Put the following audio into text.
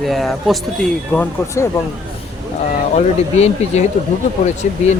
প্রস্তুতি গ্রহণ করছে এবং অলরেডি বিএনপি যেহেতু ঢুকে পড়েছে, বিএনপি।